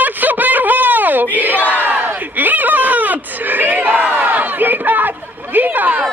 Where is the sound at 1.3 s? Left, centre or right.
Right.